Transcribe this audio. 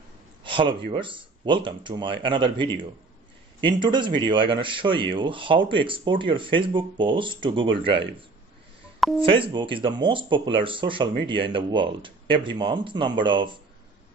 Hello viewers, welcome to my another video. In today's video, I'm gonna show you how to export your Facebook post to Google Drive. Facebook is the most popular social media in the world. Every month, number of